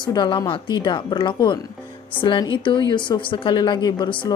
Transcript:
Sudah lama tidak berlakon. Selain itu, Yusuf sekali lagi berseloroh.